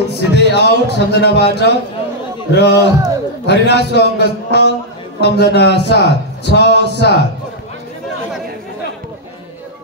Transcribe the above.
सिधै आउट सम्झनाबाट र हरिराजको अङ्क 6, सम्झना 7, 6-7।